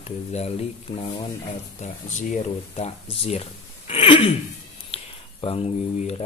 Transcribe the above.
Dzalik naon at-ta'ziru ta'zir. Pangwiwira.